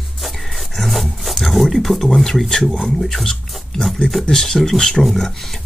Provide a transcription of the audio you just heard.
And I've already put the 132 on, which was lovely, but this is a little stronger.